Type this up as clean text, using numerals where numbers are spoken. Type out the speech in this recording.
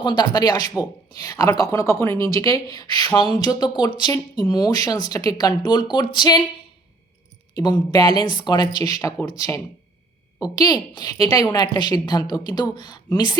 তখন তাড়াতাড়ি আসবো। আবার কখনো কখনো নিজেকে সংযত করছেন, ইমোশনসটাকে কন্ট্রোল করছেন এবং ব্যালেন্স করার চেষ্টা করছেন। ওকে, এটাই ওনার একটা সিদ্ধান্ত। কিন্তু মিসিং।